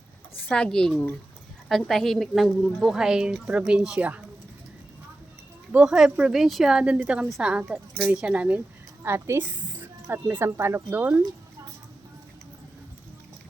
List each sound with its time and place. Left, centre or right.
0.4 s a woman's voice: centre
5.7 s speech: centre
9.0 s a woman's voice: right